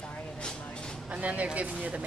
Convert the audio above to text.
And then they're giving you the